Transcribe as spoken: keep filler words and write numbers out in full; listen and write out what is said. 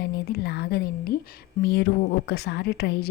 అనేది లాగదండి. మీరు ఒకసారి ట్రై.